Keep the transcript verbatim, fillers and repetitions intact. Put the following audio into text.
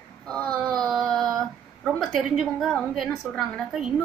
ரொம்ப தெரிஞ்சவங்க அவங்க என்ன சொல்கிறாங்கனாக்கா, இன்னும்.